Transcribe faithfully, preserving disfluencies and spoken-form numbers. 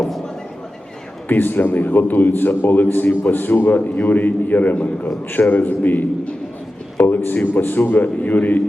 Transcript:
Після них готуються Олексій Пасюга, Юрій Яременко. Через бій. Олексій Пасюга, Юрій.